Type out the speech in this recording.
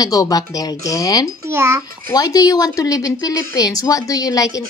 Go back there again? Yeah. Why do you want to live in Philippines? What do you like in